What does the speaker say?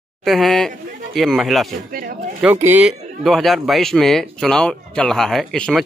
हैं ये महिला से, क्योंकि 2022 में चुनाव चल रहा है, इस समय।